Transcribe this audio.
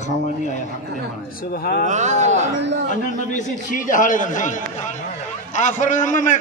کھاوݨ نہیں آیا، حق ݙیوݨ آیا۔ سبحان اللہ۔ اڄݨ نبی سئیں چھی ݙیہاڑے دن سئیں۔ آپ فرمایا، اماں میں